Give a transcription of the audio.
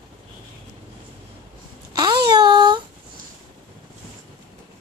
Ayo.